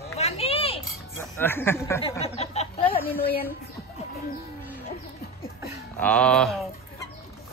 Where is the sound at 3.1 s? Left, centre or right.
Left.